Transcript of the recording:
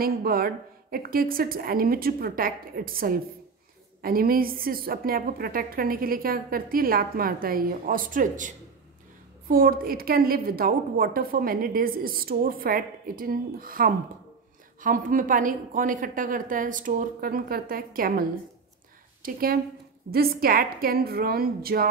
Bird, it kicks its enemy to protect itself. Enemy से अपने आप को प्रोटेक्ट करने के लिए क्या करती है? लात मारता है ये ostrich. Fourth, it can live without water for many days, store fat it in hump. Hump में पानी कौन इकट्ठा करता है, स्टोर कौन करता है? कैमल। ठीक है। This cat can run, jump.